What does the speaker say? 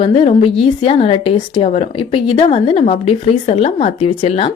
வந்து ரொம்ப ஈஸியாக நல்லா டேஸ்டியாக வரும். இப்போ இதை வந்து நம்ம அப்படியே ஃப்ரீசரில் மாற்றி வச்சிடலாம்.